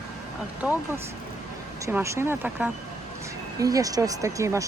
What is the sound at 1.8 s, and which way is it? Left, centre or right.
Speech, centre.